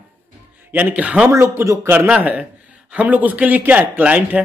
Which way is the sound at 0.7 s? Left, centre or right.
Right.